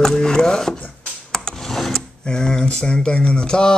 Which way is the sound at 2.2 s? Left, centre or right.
Left.